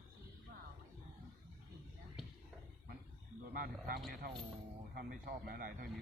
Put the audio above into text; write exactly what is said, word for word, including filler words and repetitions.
ชี้เปล่า มันโดยมากช้างพวกนี้ถ้า ท่านไม่ชอบแม้อะไรถ้ามี